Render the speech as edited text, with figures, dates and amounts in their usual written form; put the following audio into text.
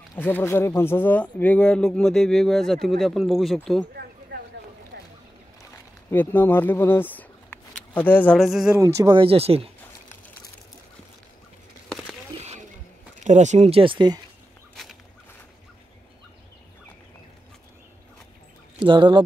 अशा प्रकारे फणसाचा वेगवेगळ्या लुकमध्ये वेगवेगळ्या जातीमध्ये आपण बघू शकतो. व्हिएतनाम हार्ली फणस. आता या झाडाची जर उंची बघायची असेल तर अशी उंची असते झाडाला.